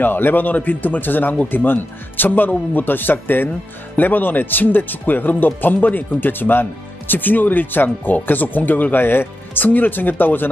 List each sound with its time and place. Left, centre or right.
0.0 s speech: left
9.8 s speech: left